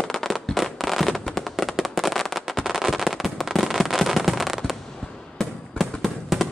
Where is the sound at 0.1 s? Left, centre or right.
Centre.